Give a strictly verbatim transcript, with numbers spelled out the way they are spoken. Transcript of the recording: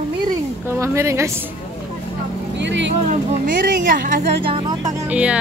Miring. Ke rumah miring guys. Miring. Oh, lampu miring ya, asal jangan otak yang Iya.